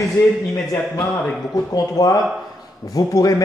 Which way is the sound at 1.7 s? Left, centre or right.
Left.